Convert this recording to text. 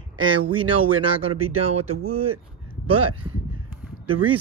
And we know we're not going to be done with the wood, but the reason